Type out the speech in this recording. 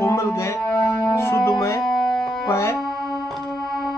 कोमल ग, शुद्ध में प।